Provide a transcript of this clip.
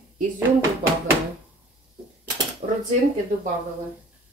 Ізюм додали, родзинки додали.